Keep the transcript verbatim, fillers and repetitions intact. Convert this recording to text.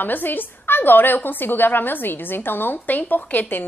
Meus vídeos, agora eu consigo gravar meus vídeos. Então não tem por que ter.